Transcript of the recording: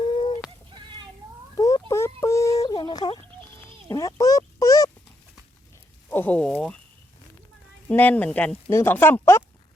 ปึ๊บปึ๊บปึ๊บเห็นไหมคะ เห็นไหมคะปึ๊บปึ๊บ โอ้โห แน่นเหมือนกันหนึ่งสองสามปึ๊บ